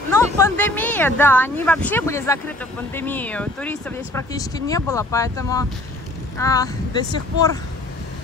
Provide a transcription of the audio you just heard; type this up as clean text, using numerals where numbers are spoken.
Ну, пандемия, да, они вообще были закрыты в пандемию. Туристов здесь практически не было, поэтому до сих пор.